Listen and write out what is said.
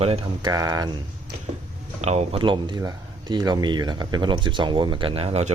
ก็ได้ทำการ เอาพัดลมที่เรามีอยู่นะครับ เป็นพัดลม 12 โวลต์เหมือนกันนะ เราจะ